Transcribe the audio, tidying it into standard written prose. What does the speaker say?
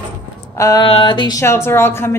These shelves are all coming.